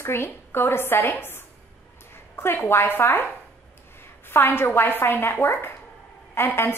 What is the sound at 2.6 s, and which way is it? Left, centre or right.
Speech, left.